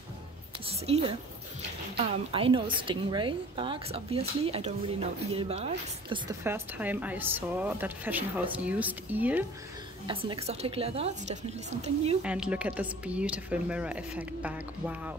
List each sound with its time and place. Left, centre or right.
0.7 s a woman's voice: right
6.4 s speech: centre
10.0 s a woman's voice: right
12.2 s speech: centre